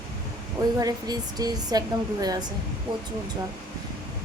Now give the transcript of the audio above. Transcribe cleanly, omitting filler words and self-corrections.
ওই ঘরে fridge trees একদম ডুবে গেছে, প্রচুর জল।